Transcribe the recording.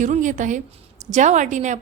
चिरून घेत आहे. ज्या वाटीने.